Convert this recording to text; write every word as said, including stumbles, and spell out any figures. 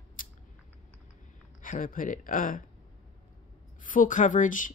How do I put it? Uh, full coverage.